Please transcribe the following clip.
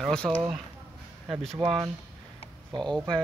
And also have this one for open.